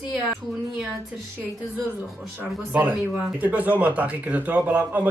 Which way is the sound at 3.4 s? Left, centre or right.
Right.